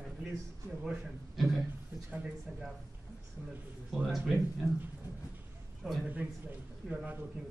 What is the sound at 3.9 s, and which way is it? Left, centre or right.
Speech, centre.